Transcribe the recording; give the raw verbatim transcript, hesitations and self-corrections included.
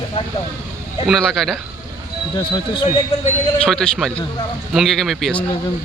কোন এলাকা এটা? এটা ছয়ত্রিশ। ছয়ত্রিশ মাইল, মুঙ্গিয়াকামি পিএস।